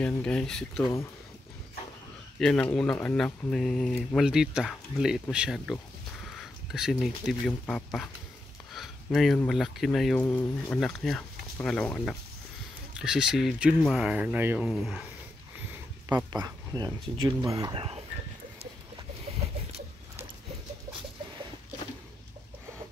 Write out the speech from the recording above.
Yan guys, ito. Yan ang unang anak ni Maldita. Maliit masyado. Kasi native yung papa. Ngayon malaki na yung anak niya. Pangalawang anak. Kasi si Junmar na yung papa. Yan, si Junmar.